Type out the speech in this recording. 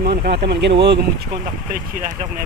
Nikna gita man·gen, ua gimikchikon dakpile chi ra·jok ne.